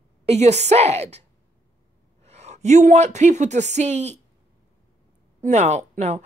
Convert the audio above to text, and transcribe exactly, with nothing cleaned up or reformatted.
You're sad. You want people to see. No, no.